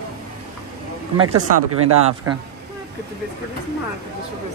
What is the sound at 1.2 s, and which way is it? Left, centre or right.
Speech, right.